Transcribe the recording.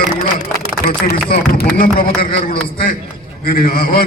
కూడా ప్రక్షోభిస్తా. అప్పుడు పొన్నం ప్రభాకర్ గారు కూడా వస్తే నేను ఆహ్వానిస్తాను.